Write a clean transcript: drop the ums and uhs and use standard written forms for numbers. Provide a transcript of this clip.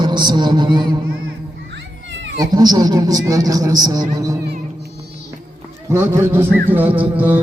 Sevabını, okumuş olduğumuz Fatihan'ın sevabını, Kur'an-ı Düzgün kıraatından.